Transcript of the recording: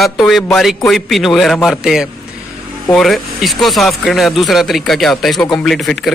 तो वे बारीक कोई पिन वगैरह मारते हैं। और इसको साफ करने का दूसरा तरीका क्या होता है, इसको कंप्लीट फिट कर।